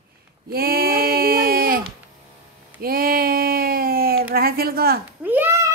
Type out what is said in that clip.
Yeay. Yeay, berhasil kok. Yeay.